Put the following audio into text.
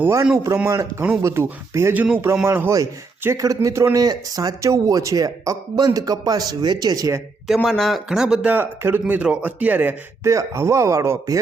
હવાનું પ્રમાણ ઘણું બધું, ભેજનું પ્રમાણ હોય, જે ખેડૂત મિત્રોને સાચવવો છે, અકબંધ કપાસ વેચે છે, તેમાંના ઘણા બધા ખેડૂત મિત્રો અત્યારે તે હવાવાળો ભેજ.